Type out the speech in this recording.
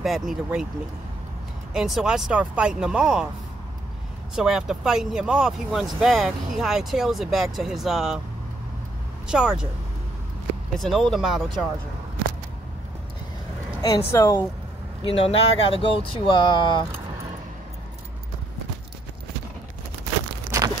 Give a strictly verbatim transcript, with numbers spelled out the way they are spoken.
At me to rape me. And so I start fighting him off. So after fighting him off, he runs back. He hightails it back to his uh, Charger. It's an older model Charger. And so, you know, now I gotta go to uh,